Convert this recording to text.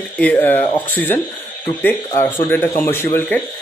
Oxygen to take so that the combustible get.